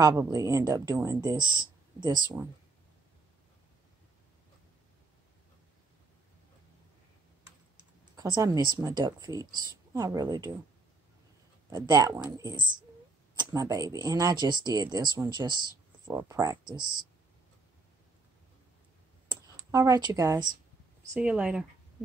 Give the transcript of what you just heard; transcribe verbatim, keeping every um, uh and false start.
Probably end up doing this, this one, 'cause I miss my duck feet. I really do. But that one is my baby. And I just did this one just for practice. All right, you guys. See you later.